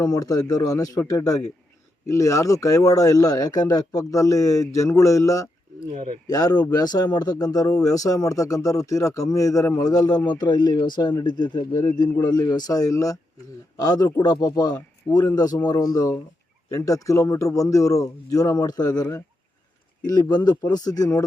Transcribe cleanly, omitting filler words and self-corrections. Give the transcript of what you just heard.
ಮಾಡ್ತಾ ಇದ್ದರು. ಅನ್ಎಕ್ಸ್ಪೆಕ್ಟೆಡ್ ಆಗಿ ಇಲ್ಲಿ ಯಾರ್ದು ಕೈವಾಡ ಇಲ್ಲ. ಯಾಕಂದರೆ ಅಕ್ಕಪಕ್ಕದಲ್ಲಿ ಜನಗಳು ಇಲ್ಲ, ಯಾರು ವ್ಯವಸಾಯ ಮಾಡ್ತಕ್ಕಂಥವ್ರು, ವ್ಯವಸಾಯ ಮಾಡ್ತಕ್ಕಂಥವ್ರು ತೀರಾ ಕಮ್ಮಿ ಇದ್ದಾರೆ. ಮಳೆಗಾಲದಲ್ಲಿ ಮಾತ್ರ ಇಲ್ಲಿ ವ್ಯವಸಾಯ ನಡೀತೈತೆ, ಬೇರೆ ದಿನಗಳಲ್ಲಿ ವ್ಯವಸಾಯ ಇಲ್ಲ. ಆದರೂ ಕೂಡ ಪಾಪ ಊರಿಂದ ಸುಮಾರು ಒಂದು 8-10 ಕಿಲೋಮೀಟ್ರ್ ಬಂದು ಇವರು ಜೀವನ ಮಾಡ್ತಾ ಇದ್ದಾರೆ. ಇಲ್ಲಿ ಬಂದು ಪರಿಸ್ಥಿತಿ ನೋಡಿ.